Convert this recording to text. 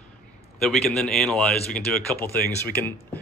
that we can then analyze. We can do a couple things. We can